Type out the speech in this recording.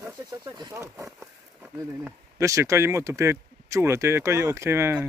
Tab sis koj yeej muaj tus peg tsuj lawm ces koj yeej ok mas.